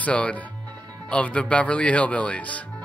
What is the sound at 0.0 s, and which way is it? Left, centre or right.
Speech, centre.